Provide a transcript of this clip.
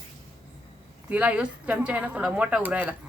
तिला ह्योच चमचा आहे ना थोडा मोठा उरायला.